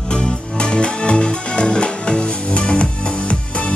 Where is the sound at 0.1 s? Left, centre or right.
Centre.